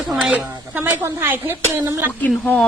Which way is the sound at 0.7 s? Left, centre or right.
Right.